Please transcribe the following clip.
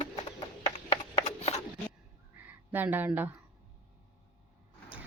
ഇതാണ്ടോ കണ്ടോ.